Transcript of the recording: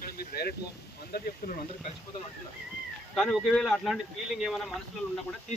మీరు డైరెక్ట్ అందరు చెప్తున్నారు, అందరు కలిసిపోతాం అంటున్నారు. కానీ ఒకవేళ అట్లాంటి ఫీలింగ్ ఏమైనా మనసులో ఉన్నా కూడా.